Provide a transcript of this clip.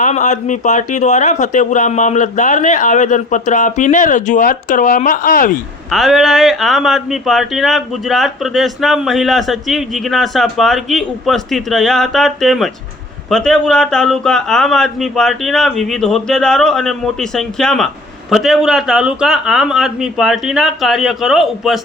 આમ આદમી પાર્ટી દ્વારા ફતેપુરા મામલતદારને આવેદનપત્ર આપીને રજૂઆત કરવામાં આવી. આ વેળાએ આમ આદમી પાર્ટીના ગુજરાત પ્રદેશના મહિલા સચિવ જિજ્ઞાસા પારગી ઉપસ્થિત રહ્યા હતા. તેમજ ફતેપુરા તાલુકા આમ આદમી પાર્ટીના વિવિધ હોદ્દેદારો અને મોટી સંખ્યામાં ફતેપુરા તાલુકા આમ આદમી પાર્ટીના કાર્યકરો ઉપસ્થિત.